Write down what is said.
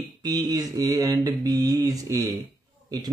P is A and B is A. It